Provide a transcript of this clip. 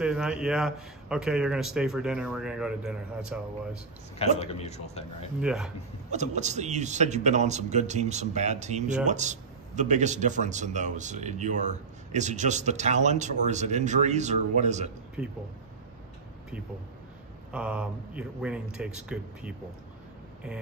Tonight? Yeah. Okay, you're going to stay for dinner. We're going to go to dinner. That's how it was. It's kind of like a mutual thing, right? Yeah. You said you've been on some good teams, some bad teams. Yeah. What's the biggest difference in those? Is it just the talent, or is it injuries, or what is it? People. People. Winning takes good people.